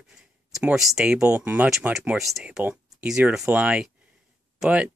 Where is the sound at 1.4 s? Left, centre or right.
Right.